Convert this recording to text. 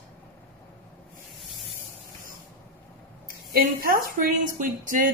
In past readings, we did